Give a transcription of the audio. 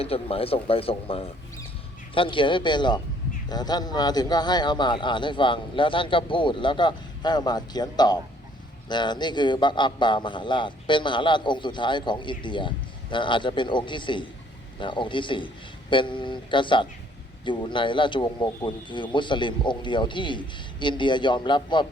จดหมายส่งไปส่งมา ท่านเขียนไม่เป็นหรอกนะท่านมาถึงก็ให้อามาตย์อ่านให้ฟัง แล้วท่านก็พูดแล้วก็ให้อามาตย์เขียนตอบ นะนี่คือบักอักบามหาราช เป็นมหาราชองค์สุดท้ายของอินเดียนะอาจจะเป็นองค์ที่สี่นะองค์ที่สี่เป็นกษัตริย์อยู่ในราชวงศ์โมกุลคือมุสลิมองค์เดียวที่อินเดียยอมรับว่า